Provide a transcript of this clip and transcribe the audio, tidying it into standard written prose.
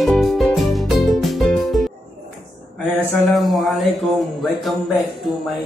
Hai, Assalamualaikum. Welcome back to my